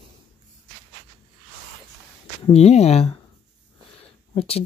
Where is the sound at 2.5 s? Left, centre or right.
Left.